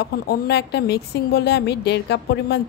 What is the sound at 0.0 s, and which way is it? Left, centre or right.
A woman's voice, left.